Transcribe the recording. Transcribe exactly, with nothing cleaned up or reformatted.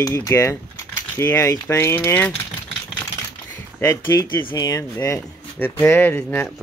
There you go. See how he's playing now? That teaches him that the pad is not for.